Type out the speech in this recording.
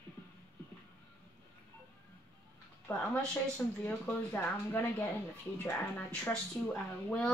But I'm going to show you some vehicles that I'm going to get in the future, and I trust you, I will.